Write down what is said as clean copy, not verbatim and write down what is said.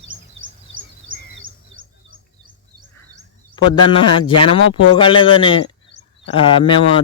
పొద్దున్న జనము పోగలేదని మేము.